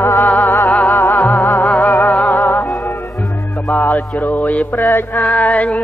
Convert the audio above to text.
ក្បាលជ្រោយព្រែកឯង។